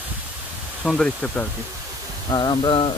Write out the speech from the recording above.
সুন্দর স্টেপটা আর কি। আর আমরা।